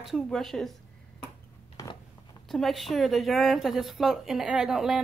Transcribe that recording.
Toothbrushes to make sure the germs that just float in the air don't land.